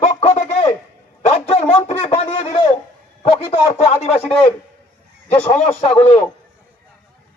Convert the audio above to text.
পক্ষ থেকে রাজ্যের মন্ত্রী বানিয়ে দিল প্রকৃত অর্থে আদিবাসীদের যে সমস্যাগুলো।